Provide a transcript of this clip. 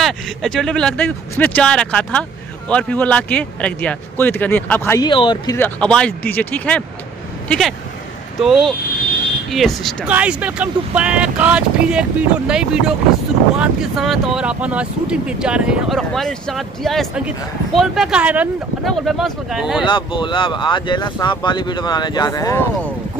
Actually में लगता है कि उसमें चाय रखा था और फिर वो ला के रख दिया। कोई दिक्कत नहीं, आप खाइए और फिर आवाज़ दीजिए, ठीक है? ठीक है, तो ये system. Guys welcome to back, आज फिर एक वीडियो, नई वीडियो की शुरुआत के साथ, और अपन आज शूटिंग पे जा रहे हैं और हमारे साथ DIS अंकित बोल पे का है ना बोल पे मास्क लगाया है। बोला बोला, आज जैला सांप वाली वीडियो बनाने जा रहे हैं।